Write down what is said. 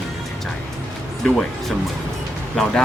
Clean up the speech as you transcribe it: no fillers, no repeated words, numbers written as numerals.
อยู่ในใจ ด้วยเสมอ เราได้